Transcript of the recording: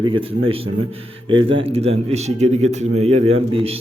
Getirme işlemi, evden giden eşi geri getirmeye yarayan bir işlem.